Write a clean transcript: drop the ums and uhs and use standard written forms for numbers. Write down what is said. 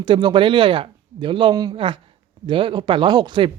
ซึมลงไปเรื่อยๆอ่ะเดี๋ยวลงอ่ะเดี๋ยว860